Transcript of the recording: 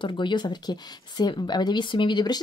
Orgogliosa perché se avete visto i miei video precedenti.